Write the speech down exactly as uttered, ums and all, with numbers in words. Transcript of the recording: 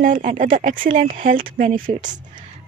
And other excellent health benefits.